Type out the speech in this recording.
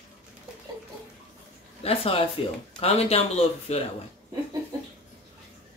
That's how I feel. Comment down below if you feel that way.